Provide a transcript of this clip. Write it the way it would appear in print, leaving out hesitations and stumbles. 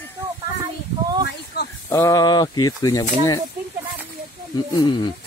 Itu Mama Iko. Oh, gitu nya punya. Kuping kena.